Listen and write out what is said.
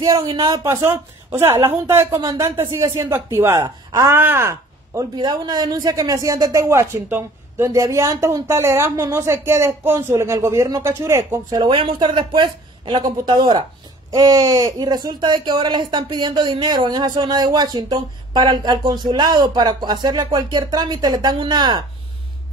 Y nada pasó. O sea, la Junta de Comandantes sigue siendo activada. Ah, olvidaba una denuncia que me hacían desde Washington, donde había antes un tal Erasmo no sé qué de cónsul en el gobierno cachureco. Se lo voy a mostrar después en la computadora. Y resulta de que ahora les están pidiendo dinero en esa zona de Washington para el consulado, para hacerle cualquier trámite, les dan una...